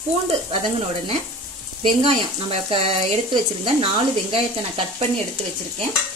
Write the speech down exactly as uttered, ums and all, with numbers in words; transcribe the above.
பூண்டு வதங்கின உடனே வெங்காயம் நம்ம க எடுத்து வச்சிருந்த நாலு வெங்காயத்தை நான் கட் பண்ணி எடுத்து வச்சிருக்கேன்.